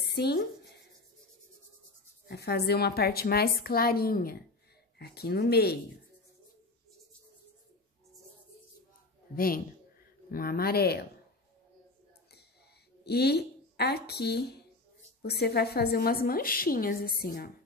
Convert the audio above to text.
Assim, vai fazer uma parte mais clarinha, aqui no meio. Tá vendo? Um amarelo. E aqui, você vai fazer umas manchinhas assim, ó.